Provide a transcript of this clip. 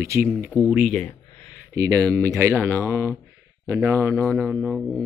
Chim cu đi vậy thì mình thấy là nó.